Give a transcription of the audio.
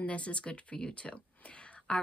This is good for you too. All